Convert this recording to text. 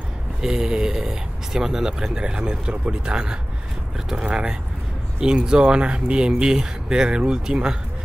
E stiamo andando a prendere la metropolitana per tornare in zona B&B per l'ultima.